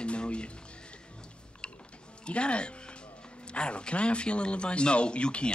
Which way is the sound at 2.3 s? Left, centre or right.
Left.